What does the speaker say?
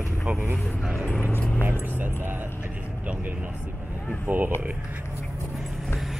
I never said that. I just don't get enough sleep. Boy.